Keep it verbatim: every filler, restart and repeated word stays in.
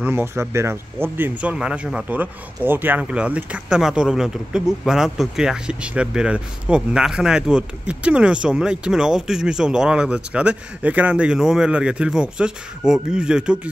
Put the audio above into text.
Moslab beramiz. Oddiy misol, mana shu motori olti yarim kilovatlik katta motori bilan turibdi. Bu baland tokka yaxshi ishlab beradi. Xo'p, narxini aytib o'tdim. ikki million so'm bilan ikki million olti yuz ming so'm oralig'ida chiqadi. Ekrandagi nomerlarga telefon qilsangiz, xo'p, uyingizdagi tok.